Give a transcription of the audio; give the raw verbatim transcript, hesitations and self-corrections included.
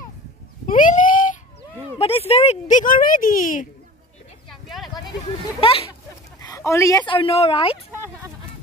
Really? But it's very big already. Only yes or no, right?